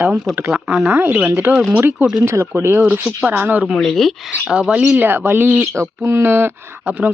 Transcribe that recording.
போட்டுக்கலாம். ஆனால் இது வந்துட்டு ஒரு முறிக்கோட்டுன்னு சொல்லக்கூடிய ஒரு சூப்பரான ஒரு மூலிகை. வலி, புண்ணு, அப்புறம்.